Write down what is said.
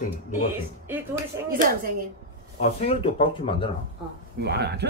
누가 생일? 이 둘이 생일. 이 사람 생일. 아, 생일 때 박수 치면 안 되나? 어. 안.